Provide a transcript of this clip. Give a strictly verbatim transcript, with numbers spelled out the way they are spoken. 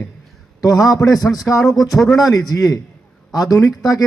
तो हाँ, अपने संस्कारों को छोड़ना नहीं चाहिए। आधुनिकता के।